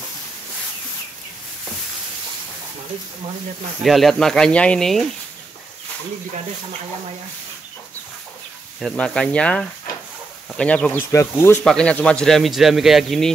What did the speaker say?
Lihat-lihat makannya ini. Ini dikadang sama ayam-ayam. Lihat makannya. Makannya bagus-bagus, pakainya cuma jerami-jerami kayak gini.